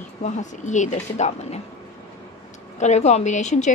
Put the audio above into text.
वहाँ से ये इधर से दामन है। Colour combination check.